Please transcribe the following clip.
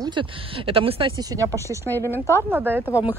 Будет. Это мы с Настей сегодня пошли на элементарно. До этого мы